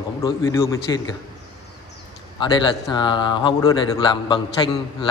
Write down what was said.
Có một đôi uyên ương bên trên kìa. Ở đây là hoa mẫu đơn này được làm bằng tranh.